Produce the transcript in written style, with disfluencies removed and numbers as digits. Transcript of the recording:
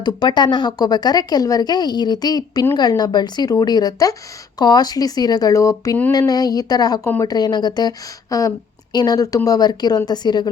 ದುಪ್ಪಟ್ಟನ ಹಾಕ್ಕೋಬೇಕಾದ್ರೆ ಕೆಲವರಿಗೆ ಈ ರೀತಿ ಪಿನ್ಗಳನ್ನ ಬಳಸಿ ರೂಢಿ ಇರುತ್ತೆ. ಕಾಸ್ಟ್ಲಿ ಸೀರೆಗಳು ಪಿನ್ನನ್ನೇ ಈ ಥರ ಹಾಕ್ಕೊಂಬಿಟ್ರೆ ಏನಾಗುತ್ತೆ, ಏನಾದರೂ ತುಂಬ ವರ್ಕ್ ಇರುವಂಥ ಸೀರೆಗಳು.